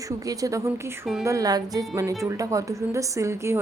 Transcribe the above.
শুকিয়েছে তখন কি সুন্দর লাগছে, মানে চুলটা কত সুন্দর সিল্কি।